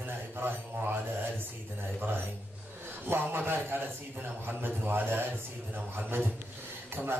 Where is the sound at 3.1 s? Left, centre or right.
Right.